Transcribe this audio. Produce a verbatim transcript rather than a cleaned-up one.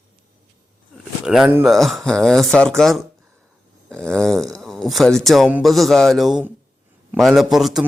രണ്ട് സർക്കാർ ഭരിച്ച ഒമ്പത് കാലവും മലപ്പുറത്ത്.